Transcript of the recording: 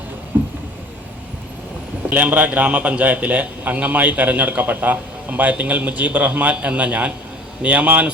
ചേലേമ്പ്ര ഗ്രാമപഞ്ചായത്തിലെ അംഗമായി തെരഞ്ഞെടുക്കപ്പെട്ട അമ്പായത്തിങ്ങൽ മുജീബ് റഹ്മാൻ എന്ന ഞാൻ.